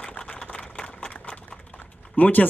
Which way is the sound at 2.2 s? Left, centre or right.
Left.